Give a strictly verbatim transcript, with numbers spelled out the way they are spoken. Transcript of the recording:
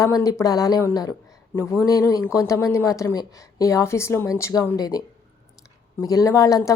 మంది ఇప్పుడు అలానే ఉన్నారు. నువ్వు నేను ఇంకొంతమంది మాత్రమే ఈ ఆఫీస్లో మంచిగా ఉండేది. మిగిలిన వాళ్ళంతా.